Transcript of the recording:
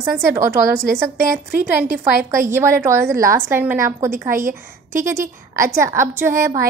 पसंद से ट्राउज़र्स ले सकते हैं। 325 का ये वाले trousers last line मैंने आपको दिखाई है, ठीक है जी। अच्छा, अब जो है भाई।